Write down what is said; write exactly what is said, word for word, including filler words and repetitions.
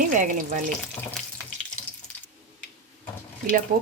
వేగనివ్వాలి. ఇలా పోపు.